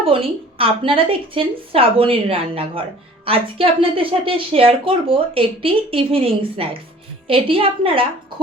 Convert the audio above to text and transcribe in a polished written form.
শ্রাবণী, আপনারা দেখছেন শ্রাবণীর রান্নাঘর। আজকে আপনাদের সাথে শেয়ার করব একটি ইভিনিং স্ন্যাক্স। এটি আপনারা